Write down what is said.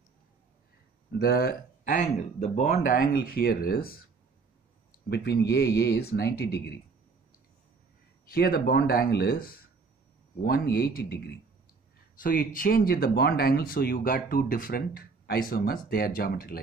The angle, the bond angle here is between A A is 90 degree. Here the bond angle is 180 degree. So you change the bond angle, so you got two different isomers, they are geometrical.